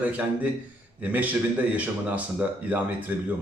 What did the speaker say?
Kendi meşrebinde yaşamını aslında idame ettirebiliyor.